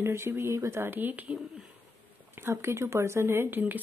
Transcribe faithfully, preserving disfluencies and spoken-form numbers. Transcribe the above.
Energy भी यही बता रही है कि आपके जो पर्सन है जिनके।